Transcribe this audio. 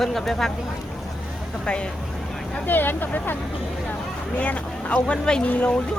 พิ่นก็ไปพักอยู่ ก็ไป เอาเจ๊แอนก็ไปพักที่นี่จ้ะ แม่นเอาเพิ่นไว้นี่เราอยู่